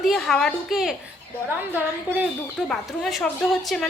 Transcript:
দিয়ে হাওয়া ঢুকে দড়াম দড়াম করে দুটো বাথরুমের শব্দ হচ্ছে। মানে।